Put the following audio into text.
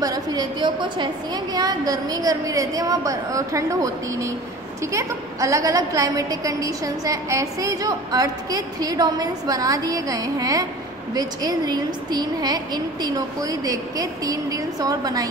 बर्फ़ ही रहती है, और कुछ ऐसी हैं कि यहाँ गर्मी गर्मी रहती है, वहाँ ठंड होती नहीं, ठीक है। तो अलग अलग क्लाइमेटिक कंडीशंस हैं। ऐसे ही जो अर्थ के 3 डोमेन्स बना दिए गए हैं, which is realms 3 है, इन तीनों को ही देख के 3 रील्म्स और बनाई।